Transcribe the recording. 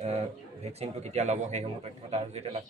ভেকচিনটো কেতিয়া ল'ব, সেইসমূহ তথ্য তাৰ জৰিয়তে লাভ।